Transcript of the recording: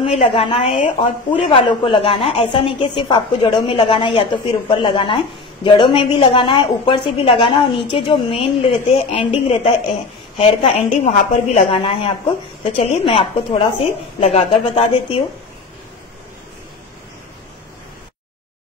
में लगाना है और पूरे बालों को लगाना है। ऐसा नहीं कि सिर्फ आपको जड़ों में लगाना है या तो फिर ऊपर लगाना है, जड़ों में भी लगाना है, ऊपर से भी लगाना है और नीचे जो मेन रहते हैं एंडिंग रहता है हेयर का एंडिंग, वहां पर भी लगाना है आपको। तो चलिए मैं आपको थोड़ा से लगाकर बता देती हूँ।